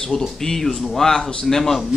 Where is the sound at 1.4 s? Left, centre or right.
Centre.